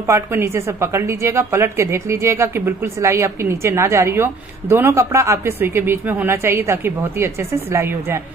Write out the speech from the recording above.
Part को नीचे से पकड़ लीजिएगा, पलट के देख लीजिएगा कि बिल्कुल सिलाई आपकी नीचे ना जा रही हो। दोनों कपड़ा आपके सुई के बीच में होना चाहिए ताकि बहुत ही अच्छे से सिलाई हो जाए।